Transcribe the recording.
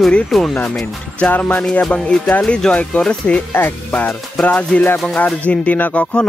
Tournament. Germany এবং Italy জয় করেছে একবার। ব্রাজিল এবং আর্জেন্টিনা কখনো।